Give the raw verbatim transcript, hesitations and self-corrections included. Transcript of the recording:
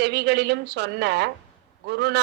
செவிகளிலும் சொன்ன.